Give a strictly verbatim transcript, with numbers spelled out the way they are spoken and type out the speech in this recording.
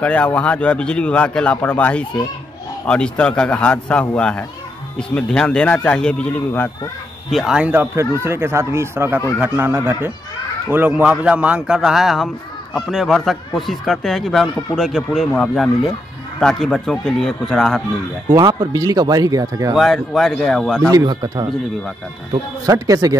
करे। वहाँ जो है बिजली विभाग के लापरवाही से और इस तरह का हादसा हुआ है। इसमें ध्यान देना चाहिए बिजली विभाग को कि आइंदा फिर दूसरे के साथ भी इस तरह का कोई घटना न घटे। वो लोग मुआवजा मांग कर रहा है, हम अपने भरसक कोशिश करते हैं कि भाई उनको पूरे के पूरे मुआवजा मिले ताकि बच्चों के लिए कुछ राहत मिल जाए। वहाँ पर बिजली का वायर ही गया था क्या? वायर वायर गया हुआ था, बिजली विभाग का था। बिजली विभाग का था। तो सट कैसे गया?